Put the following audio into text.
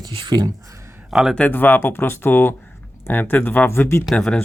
Jakiś film. Ale te dwa po prostu, te dwa wybitne wręcz.